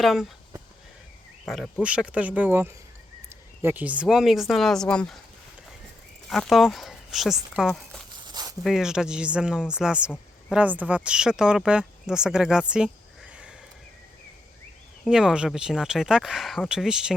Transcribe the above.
Parę puszek też było. Jakiś złomik znalazłam. A to wszystko wyjeżdża dziś ze mną z lasu. Raz, dwa, trzy torby do segregacji. Nie może być inaczej, tak? Oczywiście.